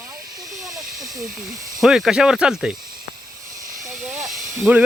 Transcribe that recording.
औषधी वनस्पती आहे ती. होय, कशावर चालतंय? सगळं. गुळ.